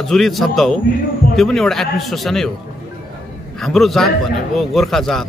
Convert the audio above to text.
जुरित शब्द हो, त्यो पनि एउटा एडमिनिस्ट्रेसनै हो। हाम्रो जात भनेको गोर्खा जात।